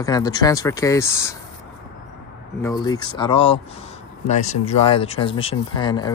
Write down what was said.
Looking at the transfer case, no leaks at all. Nice and dry, the transmission pan,